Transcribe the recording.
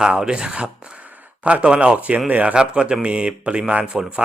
าวด้วยนะครับ ภาคตะวันออกเฉียงเหนือครับก็จะมีปริมาณฝนฟ้า